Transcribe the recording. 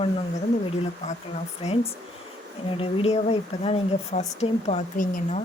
பண்ணணுங்கிறத இந்த வீடியோவில் பார்க்கலாம் ஃப்ரெண்ட்ஸ். என்னோடய வீடியோவை இப்போ தான் நீங்கள் ஃபஸ்ட் டைம் பார்க்குறீங்கன்னா.